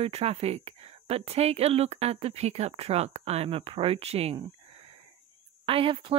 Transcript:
Traffic, but take a look at the pickup truck I'm approaching. I have